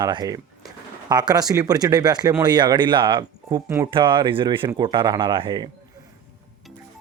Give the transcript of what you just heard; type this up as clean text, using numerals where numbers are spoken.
आहे. 11 स्लीपरचे डबे असल्यामुळे या गाडीला खूप मोठा रिझर्वेशन कोटा राहणार आहे.